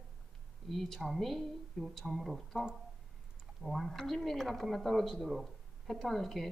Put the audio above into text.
이 점이 이 점으로부터 뭐 한 30mm만큼만 떨어지도록 패턴을 이렇게.